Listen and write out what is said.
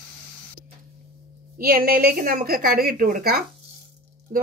ഈ എണ്ണയിലേക്ക് നമുക്ക് കടുക് ഇട്ട് കൊടുക്കാം. ഇത്.